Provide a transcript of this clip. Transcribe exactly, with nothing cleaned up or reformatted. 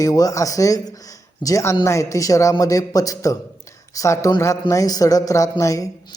व असे जे अन्न आहे ते शरीरामध्ये पचतं, साठून राहत नाही, सडत राहत नाही.